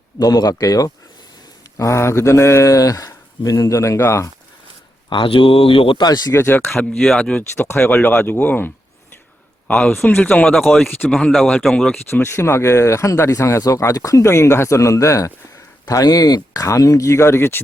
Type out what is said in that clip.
넘어갈게요. 아, 그 전에 몇 년 전인가 아주 요거 딸시기에 제가 감기에 아주 지독하게 걸려가지고 숨 쉴 적마다 거의 기침을 한다고 할 정도로 기침을 심하게 한 달 이상 해서 아주 큰 병인가 했었는데, 다행히 감기가 이렇게